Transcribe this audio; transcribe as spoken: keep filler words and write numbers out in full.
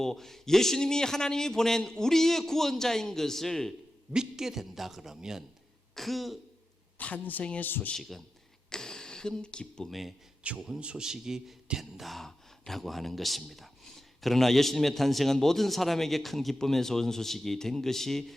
예수님이 하나님이 보낸 우리의 구원자인 것을 믿게 된다 그러면 그 탄생의 소식은 큰 기쁨의 좋은 소식이 된다라고 하는 것입니다. 그러나 예수님의 탄생은 모든 사람에게 큰 기쁨의 좋은 소식이 된 것이.